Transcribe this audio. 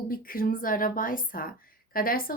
Bu bir kırmızı arabaysa kadersel.